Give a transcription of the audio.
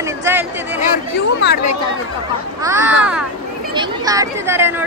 ನಿಜ ಹೇಳ್ತಿದ್ದೀನಿ. ಅವ್ರು ಕ್ಯೂ ಮಾಡ್ಬೇಕಾಗಿತ್ತಪ್ಪ. ಹೆಂಗ್ ಆಡ್ತಿದ್ದಾರೆ.